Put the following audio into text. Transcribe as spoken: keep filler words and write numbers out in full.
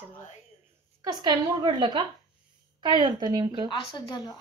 कस काय मुरगडलं का? काय झालं नेमकं? असंच झालं.